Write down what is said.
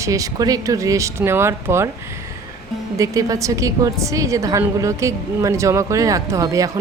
শেষ করে একটু রেস্ট নেওয়ার পর দেখতে পাচ্ছ কি করছি, যে ধানগুলোকে মানে জমা করে রাখতে হবে। এখন।